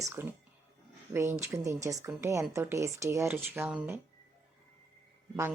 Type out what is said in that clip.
వేసుకుని వేయించుకుని దించేసుకుంటే ఎంతో టేస్టీగా రుచిగా ఉండే.